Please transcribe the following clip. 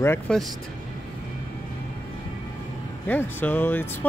Breakfast. Yeah, so it's